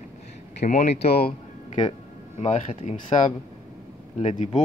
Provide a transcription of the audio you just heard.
כמוניטור, כמערכת עם sub, לדיבור.